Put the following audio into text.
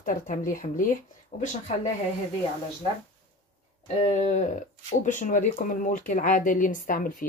قطرتها مليح مليح، وباش نخليها هذه على جنب. وباش نوريكم ال moule كالعادة اللي نستعمل فيه.